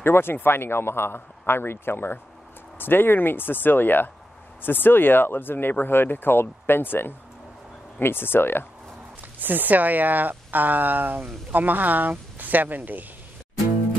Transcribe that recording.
You're watching Finding Omaha. I'm Reed Kilmer. Today you're going to meet Cecilia. Cecilia lives in a neighborhood called Benson. Meet Cecilia. Cecilia, Omaha, 70.